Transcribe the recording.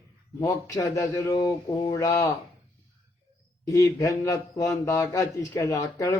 మోక్ష దశలో కూడా ఈ భిన్నత్వం దాకా తీసుకెళ్ళి అక్కడ.